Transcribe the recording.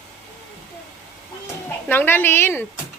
น้องดาริน